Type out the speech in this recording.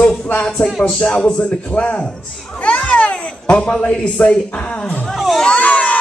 So fly, take my showers in the clouds. All my ladies say, ah.